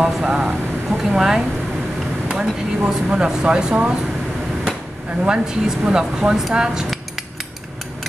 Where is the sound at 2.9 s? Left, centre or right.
Centre.